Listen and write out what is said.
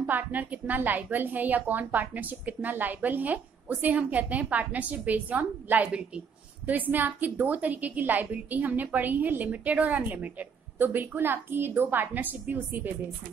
Partner कितना liable है या कौन पार्टनरशिप कितना लाइबल है, उसे हम कहते हैं partnership based on liability. तो इसमें आपकी दो तरीके की लाइबिलिटी हमने पढ़ी है, लिमिटेड और अनलिमिटेड। तो बिल्कुल आपकी ये दो पार्टनरशिप भी उसी पे बेस्ड है।